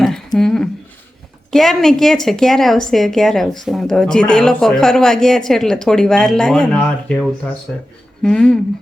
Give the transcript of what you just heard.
ક્યારની કે છે, ક્યારે આવશે, ક્યારે આવશે? તો હજી તે લોકો ફરવા ગયા છે એટલે થોડી વાર લાગે ને. 1 hour જેવું થશે.